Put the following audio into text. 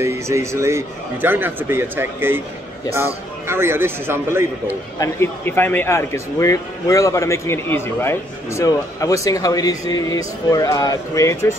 These easily. You don't have to be a tech geek. Yes. Ario, this is unbelievable. And if I may add, because we're all about making it easy, right? So I was saying how easy it is for creators.